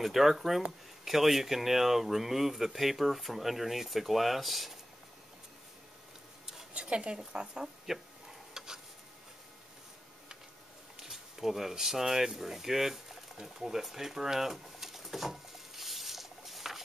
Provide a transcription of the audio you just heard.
The dark room. Kelly, you can now remove the paper from underneath the glass. Can I take the glass off? Yep. Just pull that aside. Very good. And pull that paper out.